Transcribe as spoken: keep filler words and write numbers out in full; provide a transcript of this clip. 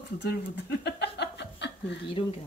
부들부들. 여기 이런 게.